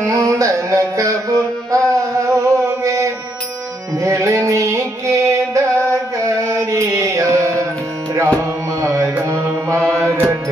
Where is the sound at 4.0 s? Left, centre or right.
Right.